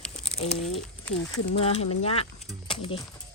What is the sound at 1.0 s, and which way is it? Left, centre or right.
Speech, centre.